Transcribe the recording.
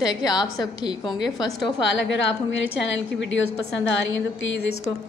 है कि आप सब ठीक होंगे। First of all अगर आपको मेरे चैनल की वीडियोस पसंद आ रही हैं तो प्लीज़ इसको।